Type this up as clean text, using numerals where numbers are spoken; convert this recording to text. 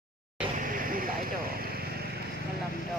มีหลายดอก กะหล่ำด